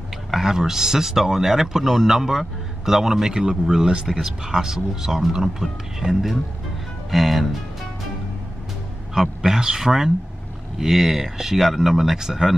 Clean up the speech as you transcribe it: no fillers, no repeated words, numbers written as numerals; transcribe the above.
I have her sister on there. I didn't put no number because I want to make it look realistic as possible. So I'm gonna put pending, and her best friend, yeah, she got a number next to her.